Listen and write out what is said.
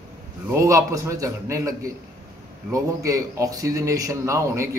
लोग आपस में झगड़ने लग गए, लोगों के ऑक्सीजनेशन ना होने की।